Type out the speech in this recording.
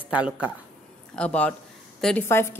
Taluka, about 35